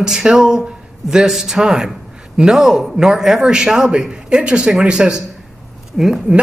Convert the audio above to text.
Until this time. No, nor ever shall be. Interesting when he says,